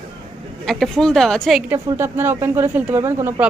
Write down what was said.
একটা ফুল দেওয়া আছে, এইটা ফুলটা আপনারা ওপেন করে ফেলতে পারবেন, কোনো প্রবলেম।